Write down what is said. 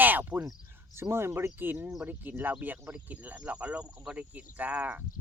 วพุ้น ซุมื้อนี้บ่ได้กิน บ่ได้กินเหล้าเบียร์ก็บ่ได้กิน เหล้าอารมณ์ก็บ่ได้กินจ้า